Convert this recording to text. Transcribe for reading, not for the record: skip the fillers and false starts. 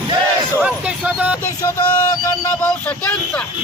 Satyashodhak Annabhau साठेंचा.